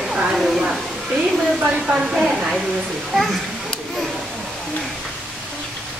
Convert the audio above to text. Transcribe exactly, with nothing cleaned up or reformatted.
ป้าดูว่าฝีมือปันปันแค่ไหนดูสิ